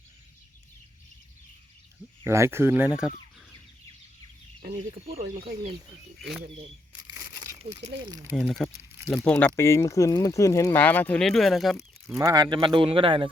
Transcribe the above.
หลายคืนแล้วนะครับ อันนี้វាកពុតអុយមិនឃើញមានเดิมโอ้ยจะเล่น นี่นะครับลำโพงดับไปเองเมื่อคืนเห็นหมามาแถวนี้ด้วยนะครับหมาอาจจะมาโดนก็ได้นะ